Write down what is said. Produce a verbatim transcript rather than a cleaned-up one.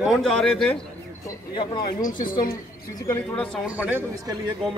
Ground जा रहे थे, तो ये अपना immune system physically थोड़ा साउंड बने, तो इसके लिए गवर्नमेंट।